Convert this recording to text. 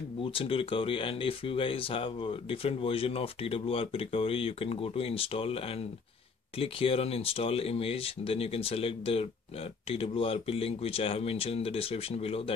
Boots into recovery, and if you guys have a different version of TWRP recovery, you can go to install and click here on install image. Then you can select the TWRP link which I have mentioned in the description below.